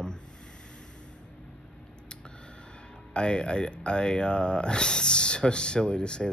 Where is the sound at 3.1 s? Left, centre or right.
Left.